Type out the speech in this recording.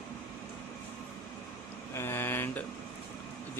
And